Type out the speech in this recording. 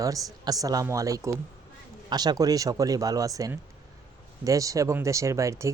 আসসালামু আলাইকুম। আশা করি সকলেই ভালো আছেন। দেশ এবং দেশের বাইরে থেকে।